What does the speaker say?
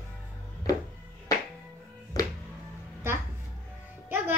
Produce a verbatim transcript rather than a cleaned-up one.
Tá? E agora